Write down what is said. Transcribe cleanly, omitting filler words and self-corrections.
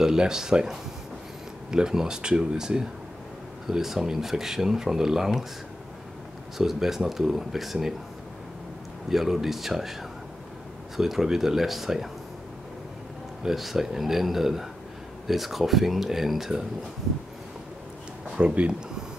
The left side, left nostril, you see. So there's some infection from the lungs. So it's best not to vaccinate. Yellow discharge. So it's probably the left side. Left side, and then there's coughing and probably.